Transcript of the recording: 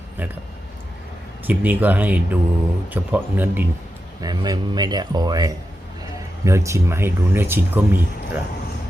นะครับ คลิปนี้ก็ให้ดูเฉพาะเนื้อดินนะไม่ได้เอา เนื้อชินมาให้ดูเนื้อชินก็มีนะครับ